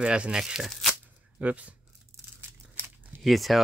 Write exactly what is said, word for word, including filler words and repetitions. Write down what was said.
It as an extra. Oops. You can tell.